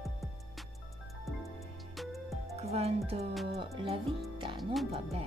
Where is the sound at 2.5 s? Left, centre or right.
Right.